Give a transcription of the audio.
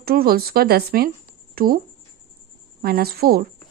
2 whole square, that's mean 2 minus 4.